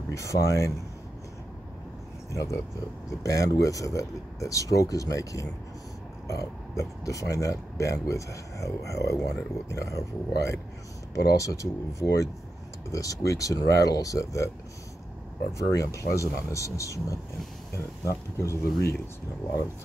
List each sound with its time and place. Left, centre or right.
0.1 s speech: left
2.3 s speech: left
15.5 s speech: left